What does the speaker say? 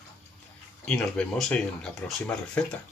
Y nos vemos en la próxima receta.